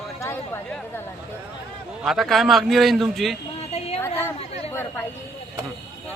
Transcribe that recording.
10 एक वाजायला झाला ते. आता काय मागणी राहील तुमची? आता भरपाई.